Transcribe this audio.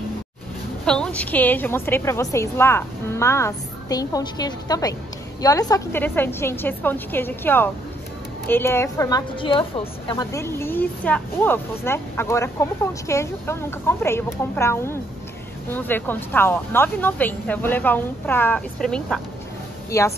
Pão de queijo, eu mostrei pra vocês lá, mas tem pão de queijo aqui também. E olha só que interessante, gente, esse pão de queijo aqui, ó. Ele é formato de waffles, é uma delícia o waffles, né? Agora, como pão de queijo, eu nunca comprei. Eu vou comprar um, vamos ver quanto tá, ó, 9,90. Eu vou levar um pra experimentar. E as